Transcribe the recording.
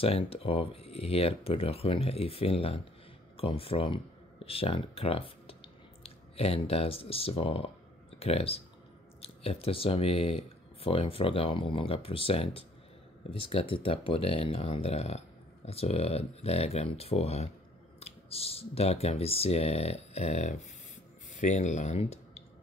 Av elproduktionen i Finland kom från kärnkraft. Endast svar krävs. Eftersom vi får en fråga om hur många procent, vi ska titta på den andra, alltså diagram 2 här. Där kan vi se Finland.